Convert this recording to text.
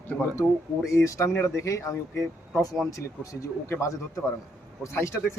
মূলত ওর এই স্টামিনাটা দেখেই আমি ওকে টপ 1 সিলেক্ট করছি যে ওকে বাজে ধরতে পারে না। ওর সাইজটা দেখছেন।